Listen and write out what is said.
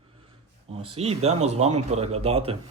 Ось, і йдемо з вами переглядати.